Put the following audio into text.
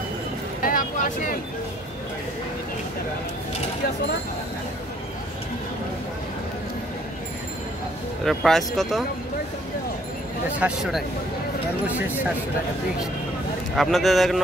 এটার প্রাইস কত? এটা 700 টাকা, সর্বশেষ 700 টাকা ফিক্সড। আপনাদের।